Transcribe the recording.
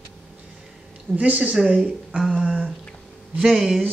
This is a vase.